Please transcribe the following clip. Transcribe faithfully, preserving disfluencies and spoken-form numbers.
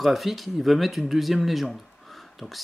Graphique, il va mettre une deuxième légende. Donc.